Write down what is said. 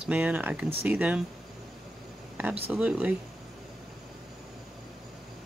Man, I can see them. Absolutely.